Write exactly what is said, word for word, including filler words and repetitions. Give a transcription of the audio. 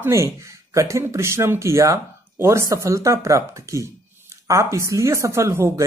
आपने कठिन परिश्रम किया और सफलता प्राप्त की। आप इसलिए सफल हो गए।